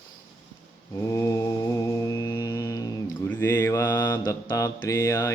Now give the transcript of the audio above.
ఓం గురుదేవా దత్తాత్రేయాయ.